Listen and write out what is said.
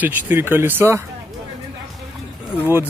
Четыре колеса. Вот.